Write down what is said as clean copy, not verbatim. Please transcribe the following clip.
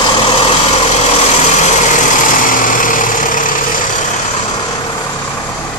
(no speech)